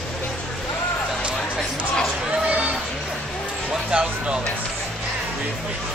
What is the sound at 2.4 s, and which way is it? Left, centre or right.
Music, right.